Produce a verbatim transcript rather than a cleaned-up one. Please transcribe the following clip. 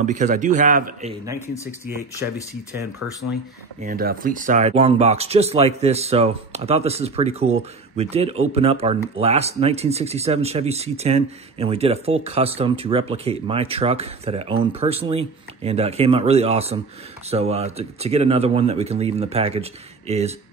Because I do have a nineteen sixty-eight Chevy C ten personally, and a Fleetside long box just like this. So I thought this is pretty cool. We did open up our last nineteen sixty-seven Chevy C ten, and we did a full custom to replicate my truck that I own personally, and uh, it came out really awesome. So uh, to, to get another one that we can leave in the package is